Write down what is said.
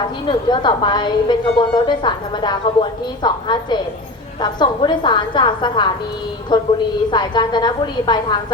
ที่ 1 เที่ยวต่อไปเป็นขบวนรถโดยสารธรรมดาขบวนที่ 257 รับส่งผู้โดยสารจากสถานีธนบุรีสายกาญจนบุรีไปทาง